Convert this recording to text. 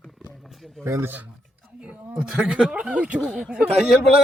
தையல்.